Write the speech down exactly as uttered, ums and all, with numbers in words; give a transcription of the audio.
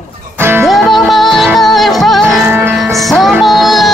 Never mind, I find someone.